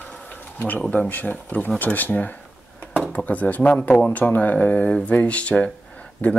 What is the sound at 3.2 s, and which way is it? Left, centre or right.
Speech, left.